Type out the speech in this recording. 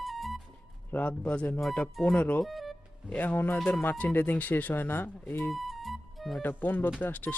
রাত বাজে 9:15, এখনও এদের মার্চেন্ডাইজিং শেষ হয় না। এই 9:15-তে আসছে।